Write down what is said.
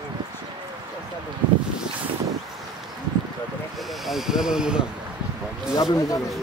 Ali treba da mu dam. Ja bi mu dao.